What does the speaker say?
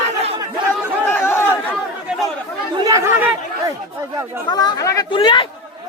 তুলিয়া শালাকে, শালাকে তুলিয়া।